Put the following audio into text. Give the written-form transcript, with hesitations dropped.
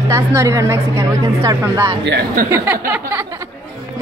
That's not even Mexican. We can start from that. Yeah.